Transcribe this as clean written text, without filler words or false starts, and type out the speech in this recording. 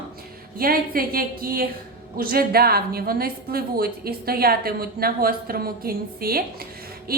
Яйця, які вже давні, вони спливуть і стоятимуть на гострому кінці.